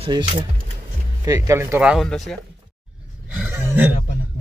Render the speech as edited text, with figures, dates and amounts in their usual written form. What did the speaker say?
Sayos niya. Kay kalinturahon daw siya. Nahihirapan ako.